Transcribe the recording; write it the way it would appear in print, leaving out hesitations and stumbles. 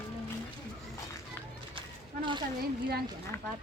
మనం అసలు ఏం గీదానికేనా?